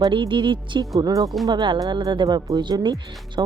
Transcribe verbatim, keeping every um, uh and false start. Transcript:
একবারেই দিয়ে দিচ্ছি, কোনো রকমভাবে আলাদা আলাদা দেওয়ার প্রয়োজন নেই।